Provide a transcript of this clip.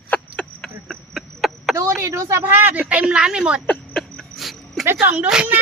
ดูดิ ดูสภาพดิ เต็มร้านไปหมด ไปส่องดูข้างหน้า